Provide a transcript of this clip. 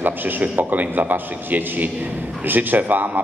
Dla przyszłych pokoleń, dla waszych dzieci. Życzę wam, a